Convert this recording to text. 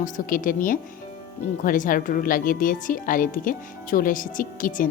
সমস্ত কেটে নিয়ে ঘরে ঝাড়ু টাড়ু লাগিয়ে দিয়েছি। আর এদিকে চলে এসেছি কিচেন।